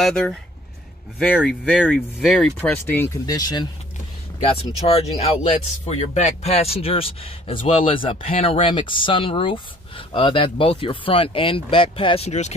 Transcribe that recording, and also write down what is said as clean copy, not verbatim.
Leather, very, very, very pristine condition. Got some charging outlets for your back passengers, as well as a panoramic sunroof that both your front and back passengers can.